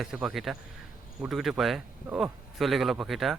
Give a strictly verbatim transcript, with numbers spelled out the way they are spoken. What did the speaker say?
পাখিটা গুটি গুটি পায়ে, ও চলে গেল পাখিটা।